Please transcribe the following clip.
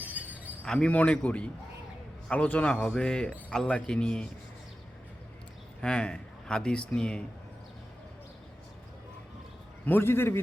আমি মনে করি আলোচনা হবে আল্লাহকে নিয়ে, হ্যাঁ, হাদিস নিয়ে। মসজিদের।